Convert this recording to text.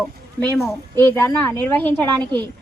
మేము ఈ ధర్నా నిర్వహించడానికి.